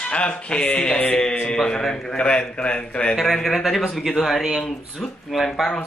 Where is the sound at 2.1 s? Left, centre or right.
Left.